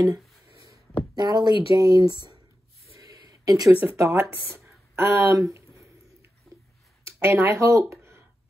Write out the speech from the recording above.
Natalie Jane's Intrusive Thoughts. And I hope